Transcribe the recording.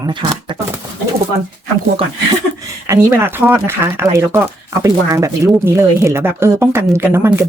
นะคะ แต่ก็อันนี้อุปกรณ์ทำครัวก่อน อันนี้เวลาทอดนะคะ อะไรแล้วก็เอาไปวางแบบในรูปนี้เลยเห็นแล้วแบบเออป้องกันกันน้ำมันกระ